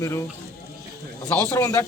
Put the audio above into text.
మీరు అసలు అవసరం ఉందా?